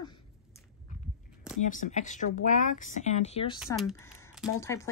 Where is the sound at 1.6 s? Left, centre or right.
Left.